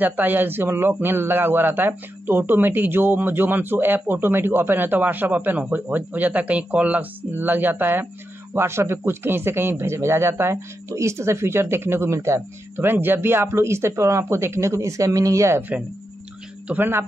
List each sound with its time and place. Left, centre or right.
0.0 s a man's voice: right
8.5 s speech: right
16.6 s a man's voice: right